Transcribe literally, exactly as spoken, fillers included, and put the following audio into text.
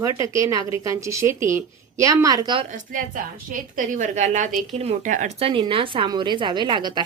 टक्के नागरिकांची शेती या मार्गावर असल्याचा शेतकरी वर्गाला देखील मोठ्या अडचणींना सामोरे जावे लागत आहे.